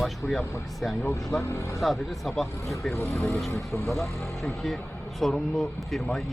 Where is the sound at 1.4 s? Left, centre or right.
Left.